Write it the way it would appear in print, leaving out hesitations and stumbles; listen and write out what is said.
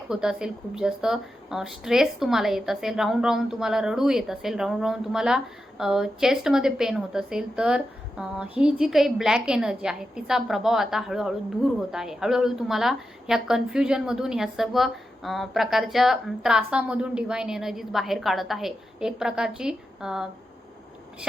होत असेल, खूप जास्त स्ट्रेस तुम्हाला येत असेल, राहून राहून तुम्हाला रडू येत असेल, राहून राहून तुम्हाला चेस्टमध्ये पेन होत असेल, तर ही जी काही ब्लॅक एनर्जी आहे तिचा प्रभाव आता हळूहळू दूर होत आहे. हळूहळू तुम्हाला ह्या कन्फ्युजनमधून, ह्या सर्व प्रकारच्या त्रासामधून डिव्हाइन एनर्जीज बाहेर काढत आहे. एक प्रकारची.